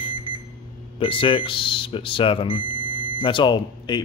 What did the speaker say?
bit 6, bit 7. And that's all 8